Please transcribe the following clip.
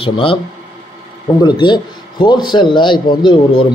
சொன்னால் உங்களுக்கு ஹோல்சேலில் இப்போ வந்து ஒரு